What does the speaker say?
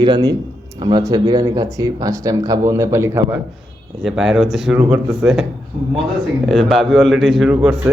বিরিয়ানি, আমরা হচ্ছে বিরিয়ানি খাচ্ছি, ফার্স্ট টাইম খাবো নেপালি খাবার। এই যে বাইরে হচ্ছে শুরু করতেছে, মজা আছে কিন্তু। এই যে ভাবি অলরেডি শুরু করছে।